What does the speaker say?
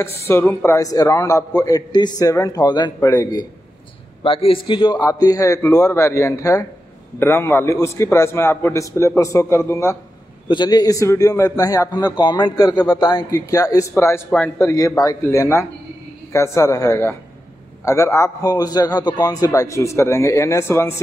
Ex showroom price around आपको 87,000 पड़ेगी। बाकी इसकी जो आती है एक लोअर वेरिएंट है ड्रम वाली, उसकी प्राइस मैं आपको डिस्प्ले पर शो कर दूंगा। तो चलिए इस वीडियो में इतना ही। आप हमें कमेंट करके बताएं कि क्या इस प्राइस पॉइंट पर ये बाइक लेना कैसा रहेगा। अगर आप हो उस जगह तो कौन सी बाइक चूज़ करेंगे, NS 1।